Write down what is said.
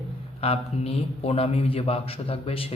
আপনি প্রণামী যে বাক্স থাকবে।